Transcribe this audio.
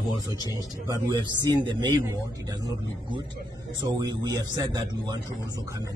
Also changed it, but we have seen the male ward, it does not look good. So we have said that we want to also come and